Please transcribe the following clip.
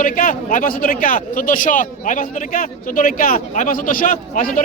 রেখা, আয় 500 রেখা, 1400, আয় 500 রেখা, 14 রেখা, আয় 500, 1400, আয়।